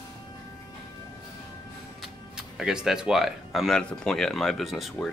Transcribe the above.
I guess that's why. I'm not at the point yet in my business where